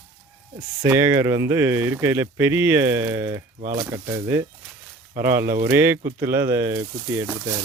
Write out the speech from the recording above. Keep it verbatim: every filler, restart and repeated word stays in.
சேகர் வந்து இருக்கிறதுல பெரிய வாழைக்கட்டை இது. பரவாயில்ல, ஒரே குத்தில் அதை குத்தி எடுத்துட்டார்.